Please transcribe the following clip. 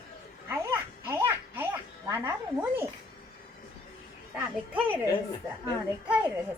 아야, 아야, 아야. 와나루 무니. 나 넥타이를 했어. 넥타이를 했어.